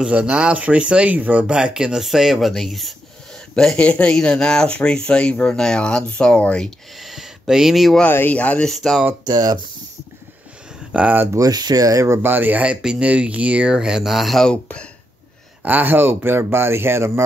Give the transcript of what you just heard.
Was a nice receiver back in the 70s, but it ain't a nice receiver now. I'm sorry. But anyway, I just thought I'd wish everybody a happy new year, and I hope everybody had a